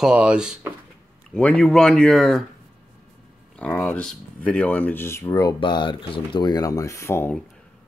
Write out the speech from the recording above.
Because when you run your, I don't know, this video image is real bad because I'm doing it on my phone.